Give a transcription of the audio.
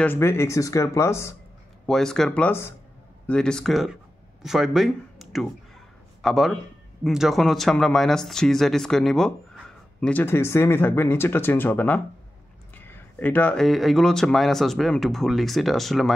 আসবে x square plus y square plus z square 5 by 2। আবার যখন হচ্ছে আমরা minus three Z square নিব, নিচে থেকে সেমই থাকবে, নিচেরটা চেঞ্জ হবে না। এইগুলো হচ্ছে মাইনাস আসবে, আমি একটু ভুল লিখছি, এটা আসলে।